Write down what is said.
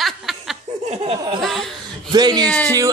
Baby's too